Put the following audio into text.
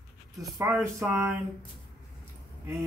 This fire sign.